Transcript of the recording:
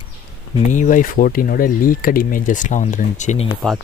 MIUI 14ஓட leaked இமேஜஸ்லாம் வந்துருந்துச்சு. நீங்கள்.